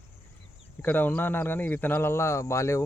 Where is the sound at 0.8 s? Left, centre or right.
Left.